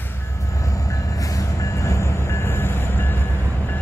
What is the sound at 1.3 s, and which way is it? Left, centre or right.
Train, left.